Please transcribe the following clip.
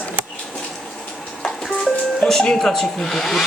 No ślinka cieknie to.